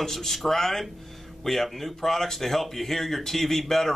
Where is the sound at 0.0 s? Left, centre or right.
Centre.